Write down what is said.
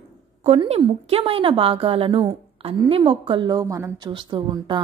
కొన్ని ముఖ్యమైన భాగాలను అన్ని మొక్కల్లో మనం చూస్తూ ఉంటాం.